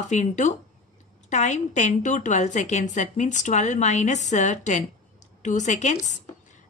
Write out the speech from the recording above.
Into time 10 to 12 seconds, that means 12 minus 10, 2 seconds.